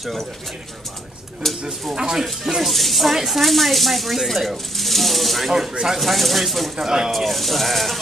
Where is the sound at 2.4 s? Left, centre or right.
Centre.